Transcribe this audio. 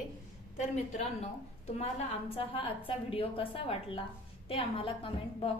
तर मित्रांनो, तुम्हाला आमचा हा आजचा व्हिडिओ कसा वाटला ते आम्हाला कमेंट बॉक्स.